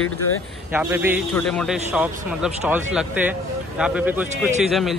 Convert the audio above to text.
जो है यहाँ पे भी छोटे मोटे शॉप्स मतलब स्टॉल्स लगते हैं, यहाँ पे भी कुछ कुछ चीज़ें मिल।